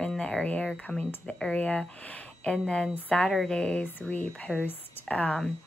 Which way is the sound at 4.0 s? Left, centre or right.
Left.